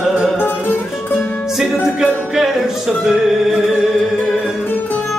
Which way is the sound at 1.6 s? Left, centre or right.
Centre.